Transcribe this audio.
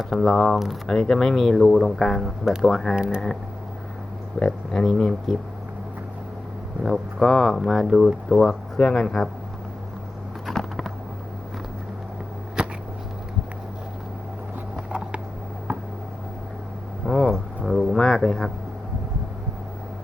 สำรอง อันนี้จะไม่มีรูตรงกลางแบบตัวฮานนะฮะ แบบอันนี้เนียนกิฟ แล้วก็มาดูตัวเครื่องกันครับ โอ้หรูมากเลยครับ